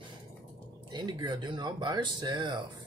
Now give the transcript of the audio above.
Indie girl doing it all by herself.